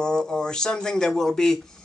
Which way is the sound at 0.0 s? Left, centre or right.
Centre.